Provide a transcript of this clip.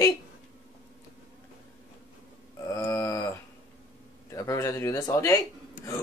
Do I pretty much have to do this all day?